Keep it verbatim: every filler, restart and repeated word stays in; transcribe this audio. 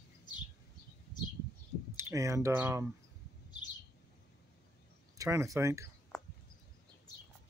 And um, trying to think.